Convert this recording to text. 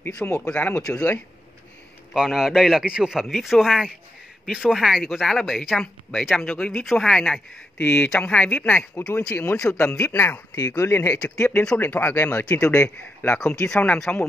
VIP số 1 có giá là 1,5 triệu. Còn đây là cái siêu phẩm VIP số 2. VIP số 2 thì có giá là 700, 700 cho cái VIP số 2 này. Thì trong hai VIP này, cô chú anh chị muốn sưu tầm VIP nào thì cứ liên hệ trực tiếp đến số điện thoại của em ở trên tiêu đề là 0965 611.